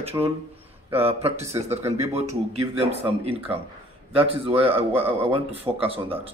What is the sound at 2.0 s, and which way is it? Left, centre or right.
A man's voice, right.